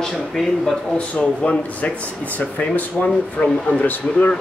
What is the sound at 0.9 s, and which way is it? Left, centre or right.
Speech, left.